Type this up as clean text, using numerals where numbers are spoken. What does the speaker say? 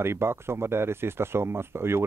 Back som var där i sista sommaren och gjorde.